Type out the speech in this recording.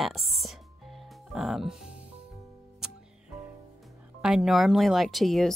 S. I normally like to use